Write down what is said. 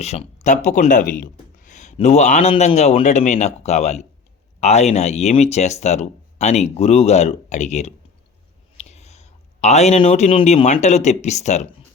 తప్పకుండా వెళ్ళు. నువ్వు ఆనందంగా ఉండడమే నాకు కావాలి. ఆయన ఏమి చేస్తారు అని గురువుగారు అడిగారు. ఆయన నోటి నుండి మంటలు తెప్పిస్తారు.